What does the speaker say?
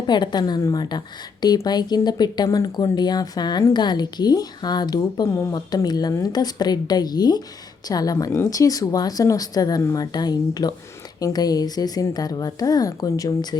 పెడతానన్నమాట. Teapoy కింద పెట్టామనుకోండి, ఆ ఫ్యాన్ గాలికి ఆ ధూపము మొత్తం ఇల్లంతా స్ప్రెడ్ అయ్యి చాలా మంచి సువాసన వస్తుంది అన్నమాట ఇంట్లో. ఇంకా వేసేసిన తర్వాత కొంచెం.